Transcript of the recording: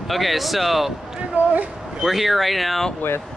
Okay, so we're here right now with